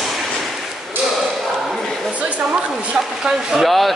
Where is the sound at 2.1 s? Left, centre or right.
Right.